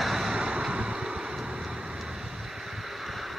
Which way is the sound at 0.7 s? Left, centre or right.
Right.